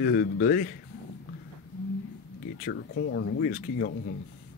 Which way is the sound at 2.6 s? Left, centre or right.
Left.